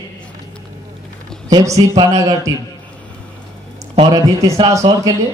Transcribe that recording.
FC Panagarh team. और अभी तीसरा शॉट के लिए।